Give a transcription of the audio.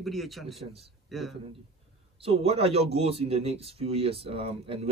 A chance. A chance. Yeah. Definitely. So what are your goals in the next few years and